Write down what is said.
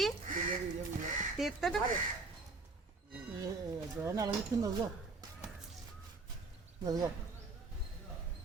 తీస్తాడు. చూడండి ఎలా చెప్తుంది. అదిగో అదిగో.